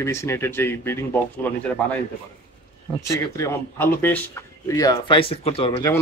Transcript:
PVC নেটের যে breeding বক্সগুলো নিজেরা বানায় নিতে পারেন। সেক্ষেত্রে আমার ভালো বেশ প্রাইস সেভ করতে পারবেন। যেমন।